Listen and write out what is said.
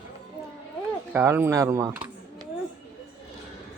கால் மணி நேரமா?